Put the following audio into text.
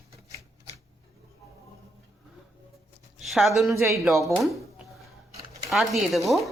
স্বাদ অনুযায়ী লবণ, আর দিয়ে দেবো।